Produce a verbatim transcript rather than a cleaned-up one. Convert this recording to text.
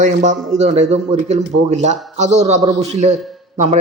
പറയുമ്പം ഇതുണ്ട്, ഇതും ഒരിക്കലും പോകില്ല. അത് റബ്ബർ ബുഷിൽ നമ്മുടെ.